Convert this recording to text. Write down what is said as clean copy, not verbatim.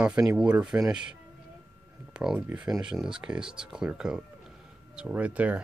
Off any wood or finish. It'd probably be finished in this case. It's a clear coat. So right there.